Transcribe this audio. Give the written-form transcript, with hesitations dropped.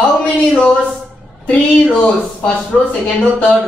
How many rows? 3 rows. First row, second row, third.